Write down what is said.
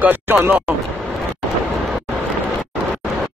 Occasion en or.